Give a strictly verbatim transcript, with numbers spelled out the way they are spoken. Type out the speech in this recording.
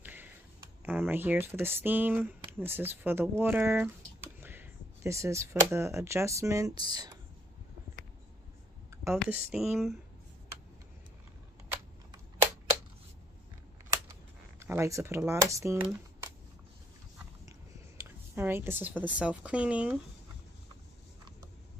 Um, right here is for the steam. This is for the water. This is for the adjustment of the steam. I like to put a lot of steam. All right, this is for the self-cleaning.